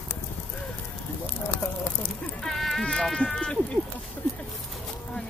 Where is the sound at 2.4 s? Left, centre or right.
Centre.